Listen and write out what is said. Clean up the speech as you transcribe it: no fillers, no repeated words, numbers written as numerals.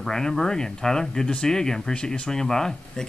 Brandenburg. And Tyler, good to see you again. Appreciate you swinging by.